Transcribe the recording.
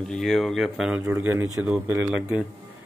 जी ये हो गया, पैनल जुड़ गया, नीचे दो पेले लग गए।